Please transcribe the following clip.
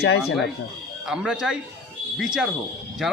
চাইছেন আপনারা? আমরা চাই বিচার হোক। যারা।